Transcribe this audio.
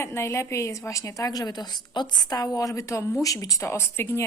Najlepiej jest właśnie tak, żeby to odstało, żeby to musi być to ostygnięte.